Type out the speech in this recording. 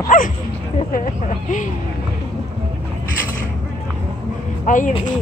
Ay,